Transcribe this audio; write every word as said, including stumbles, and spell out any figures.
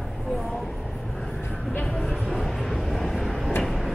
有。